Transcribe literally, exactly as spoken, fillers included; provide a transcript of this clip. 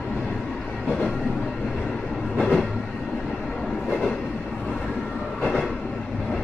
(no speech)